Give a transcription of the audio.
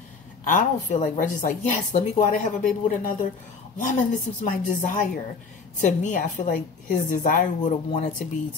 I don't feel like Reggie's like, yes, let me go out and have a baby with another woman. This is my desire. To me, I feel like his desire would have wanted to be